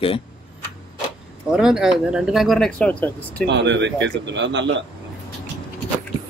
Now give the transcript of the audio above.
ഒരെണ്ണം ഞാൻ രണ്ട് ടാങ്ക് ഒരെണ്ണം എക്സ്ട്രാ വെച്ചാ ജസ്റ്റ്. അതെ, ഇൻ കേസ് അത് നല്ലതാ.